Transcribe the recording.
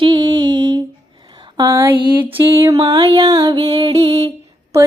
आईची माया वेडी.